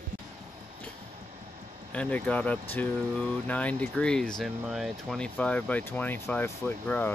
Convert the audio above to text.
And it got up to 9 degrees in my 25 by 25 foot garage.